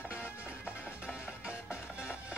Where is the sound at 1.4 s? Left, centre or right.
Centre.